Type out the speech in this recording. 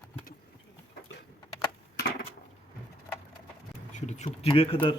Şöyle çok dibe kadar.